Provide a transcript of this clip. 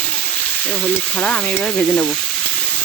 হলুদ ছাড়া আমি এভাবে ভেজে নেব।